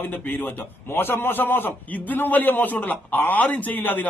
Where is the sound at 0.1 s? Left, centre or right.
Left.